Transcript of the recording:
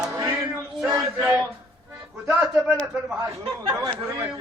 Він узяв. Куди тебе не перемагаєш? Ну, давайте, давайте.